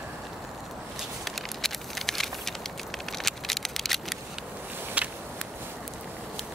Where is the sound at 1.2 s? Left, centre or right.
Centre.